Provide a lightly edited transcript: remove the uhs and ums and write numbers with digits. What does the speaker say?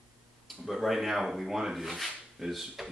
But right now what we want to do is